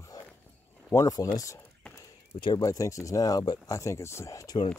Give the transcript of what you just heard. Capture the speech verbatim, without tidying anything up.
Wonderfulness, which everybody thinks is now, but I think it's two hundred.